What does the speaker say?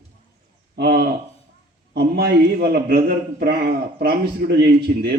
ఆ అమ్మాయి వాళ్ళ బ్రదర్కు ప్రామిస్ కూడా చేయించింది.